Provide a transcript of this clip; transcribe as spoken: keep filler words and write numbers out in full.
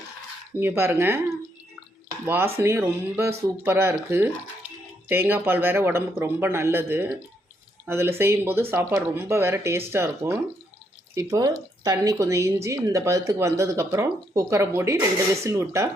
இங்கே பாருங்கள், வாசனையும் ரொம்ப சூப்பராக இருக்குது. தேங்காய் பால் வேறு உடம்புக்கு ரொம்ப நல்லது. அதில் செய்யும்போது சாப்பாடு ரொம்ப வேறு டேஸ்ட்டாக இருக்கும். இப்போது தண்ணி கொஞ்சம் இஞ்சி இந்த பதத்துக்கு வந்ததுக்கப்புறம் குக்கரை மூடி ரெண்டு விசில் விட்டால்.